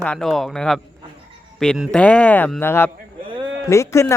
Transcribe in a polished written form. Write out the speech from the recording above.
ขันออกนะครับ เป็นแต้มนะครับ พลิกขึ้นน